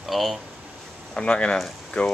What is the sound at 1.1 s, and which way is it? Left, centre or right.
Speech, left.